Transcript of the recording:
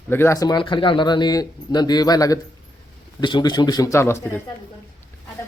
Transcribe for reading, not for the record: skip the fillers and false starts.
लगेच असं मान खाली घालणार आणि नंदी बाय लागत डिशुम डिशुम डिशुम चालू असते ते. चालू कर आता.